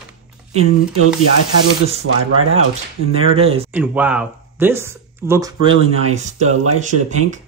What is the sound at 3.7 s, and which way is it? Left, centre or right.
Speech, centre.